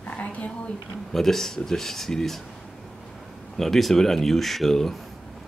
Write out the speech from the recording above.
I can hold it. But just see this. Now this is very unusual.